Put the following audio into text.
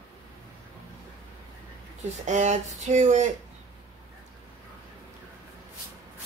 Just adds to it.